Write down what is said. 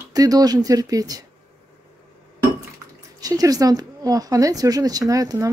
Ты должен терпеть. Очень интересно, о, а Нэнси уже начинает нам.